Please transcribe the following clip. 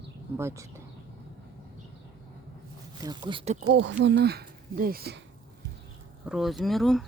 Бачите? Так, ось такого вона десь розміру.